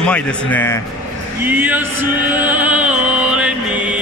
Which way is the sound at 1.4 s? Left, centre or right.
Centre.